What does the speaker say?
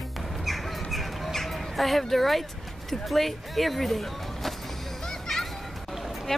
I have the right to play every day.